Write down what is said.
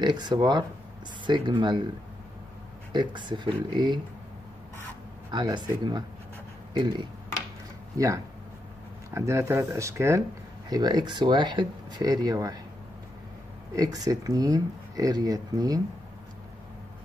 X bar sigma ال X في ال A على sigma ال A. يعني عندنا تلات أشكال، هيبقى X 1 في area 1، X 2 area 2.